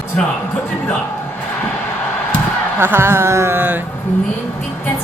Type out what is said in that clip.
자, 던집니다. 하하. 공을 끝까지.